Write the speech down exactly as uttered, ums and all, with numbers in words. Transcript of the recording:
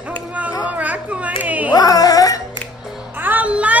Oh, Rockaway. What? I like.